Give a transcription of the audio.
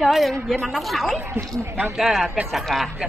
Trời ơi, vậy mà đâu có nổi. Cái sạc à, cái.